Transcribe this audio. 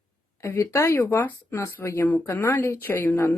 Вітаю вас на своєму каналі Чарівна.